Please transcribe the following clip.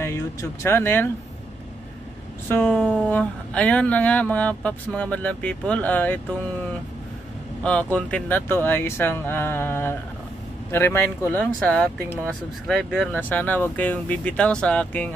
YouTube channel. So, ayun na nga mga paps, mga madlang people, itong content na to ay isang remind ko lang sa ating mga subscriber na sana wag kayong bibitaw sa aking